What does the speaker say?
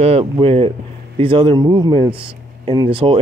Up with these other movements in this whole.